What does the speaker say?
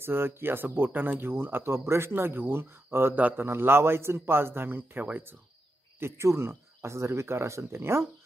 की असं बोटानं घेऊन अथवा ब्रशनं घेऊन दातांना लावायचं आणि 5-10 मिनिट ठेवायचं ते चूर्ण, असं जर विकार असेल त्याने. हां.